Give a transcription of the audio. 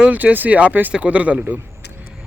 రోజులు చేసి ఆపేస్తే కుదరదు అల్లుడు.